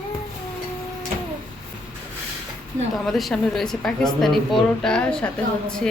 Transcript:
তো আমাদের সামনে রয়েছে পাকিস্তানি পরোটা, সাথে হচ্ছে।